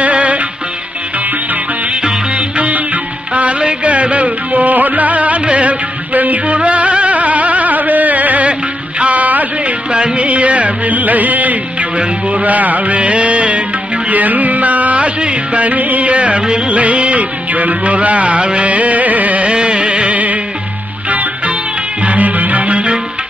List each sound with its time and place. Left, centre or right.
0.0 s music: right
2.3 s music: right
9.8 s music: right
12.0 s music: right
12.4 s music: right
14.0 s music: right
19.4 s music: right